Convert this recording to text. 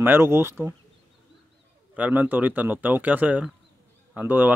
Mero gusto. Realmente ahorita no tengo que hacer. Ando de